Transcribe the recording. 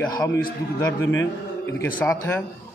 हम इस दुख दर्द में इनके साथ हैं।